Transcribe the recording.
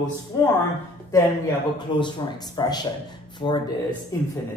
Form, then we have a closed form expression for this infinite.